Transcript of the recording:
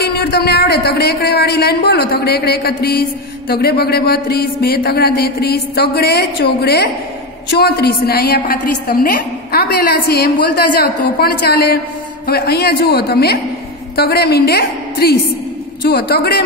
Continue તમને આવડે. તગડે એકડે વાળી લાઈન બોલો. તગડે એકડે 31, તગડે બગડે 32, બે તગડા 33, તગડે ચોગડે 34 ને અહીંયા 35 તમને આપેલા છે. એમ બોલતા જાઓ તો પણ ચાલે. હવે અહીંયા જુઓ તમે, તગડે મીંડે 30. જુઓ, તગડે.